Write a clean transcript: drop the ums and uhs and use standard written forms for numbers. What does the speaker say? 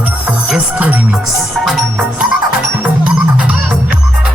SK Remix.